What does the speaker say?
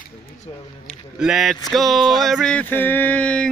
Let's go everything!